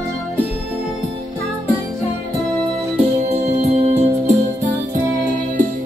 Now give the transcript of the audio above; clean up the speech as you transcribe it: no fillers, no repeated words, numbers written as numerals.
How much I love you. Please don't take.